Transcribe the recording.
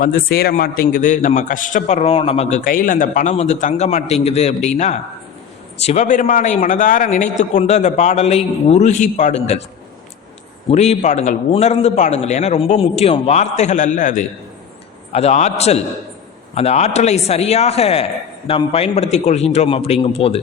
வந்து சேர மாட்டேங்குது, நம்ம கஷ்டப்படுறோம், நமக்கு கையில் அந்த பணம் வந்து தங்க மாட்டேங்குது அப்படின்னா சிவபெருமானை மனதார நினைத்து கொண்டு அந்த பாடலை உருகி பாடுங்கள், உருகி பாடுங்கள், உணர்ந்து பாடுங்கள். ஏன்னா ரொம்ப முக்கியம், வார்த்தைகள் அல்ல அது, அது ஆற்றல். அந்த ஆற்றலை சரியாக நாம் பயன்படுத்தி கொள்கின்றோம் அப்படிங்கும் போது.